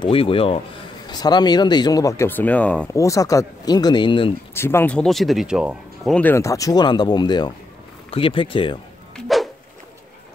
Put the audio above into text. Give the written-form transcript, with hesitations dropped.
보이고요. 사람이 이런데 이 정도밖에 없으면 오사카 인근에 있는 지방 소도시들 있죠. 그런 데는 다 죽어난다 보면 돼요. 그게 팩트예요.